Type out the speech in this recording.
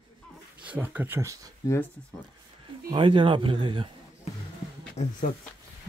Svaka čast. Jeste sva. Ajde napred, idemo. E sad.